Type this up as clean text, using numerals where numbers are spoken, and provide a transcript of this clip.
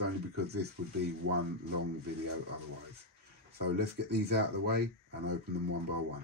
Only because this would be one long video otherwise. So let's get these out of the way and open them one by one.